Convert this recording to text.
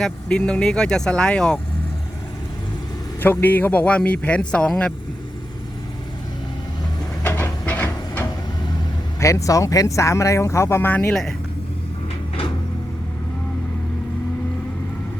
ครับดินตรงนี้ก็จะสไลด์ออก โชคดีเขาบอกว่ามีแผนสองครับ แผนสองแผนสามอะไรของเขาประมาณนี้แหละ